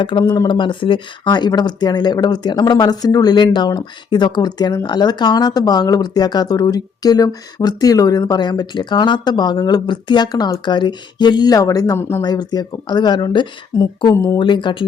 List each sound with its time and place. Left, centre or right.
0.0 s speech: left
3.3 s speech: left
11.5 s speech: left
11.9 s speech: left
12.2 s speech: left
13.7 s speech: left
14.3 s speech: left